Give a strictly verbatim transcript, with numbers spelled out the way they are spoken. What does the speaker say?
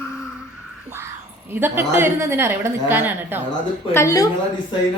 ഇതൊക്കെ ഇട്ട് വരുന്നതിനറിയാം, ഇവിടെ നിൽക്കാനാണ് കേട്ടോ. കല്ലു. ഡിസൈൻ.